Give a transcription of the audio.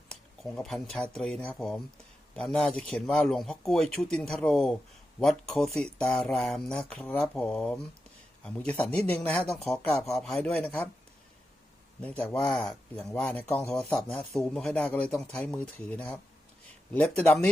คงกระพันชาตรีนะครับผมด้านหน้าจะเขียนว่าหลวงพ่อกล้วยชุตินทโร วัดโคสิตารามนะครับผม มือจะสั่นนิดนึงนะฮะต้องขอกราบขออภัยด้วยนะครับ เนื่องจากว่าอย่างว่าในกล้องโทรศัพท์นะซูมไม่ค่อยได้ก็เลยต้องใช้มือถือนะครับ เล็บจะดำนิด